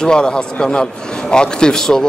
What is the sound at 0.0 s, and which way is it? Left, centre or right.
A man's voice, centre.